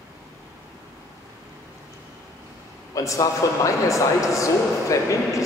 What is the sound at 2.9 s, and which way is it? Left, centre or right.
Speech, left.